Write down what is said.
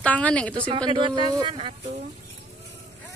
Tangan yang itu simpan Pakai dua dulu. Tangan atuh.